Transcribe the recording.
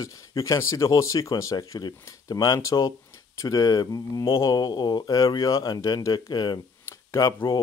You can see the whole sequence actually, the mantle to the Moho area, and then the gabbro